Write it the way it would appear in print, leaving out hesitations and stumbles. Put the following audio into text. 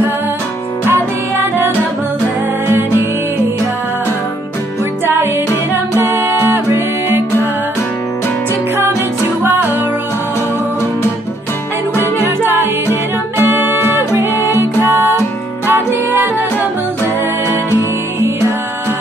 At the end of the millennium, we're dying in America to come into our own. And when you're dying in America, at the end of the millennium.